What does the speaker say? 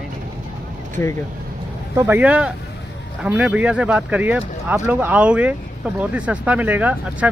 ठीक है। तो भैया हमने भैया से बात करी है, आप लोग आओगे तो बहुत ही सस्ता मिलेगा, अच्छा।